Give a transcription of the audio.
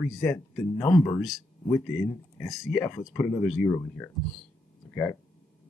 Represent the numbers within SCF. Let's put another zero in here. Okay.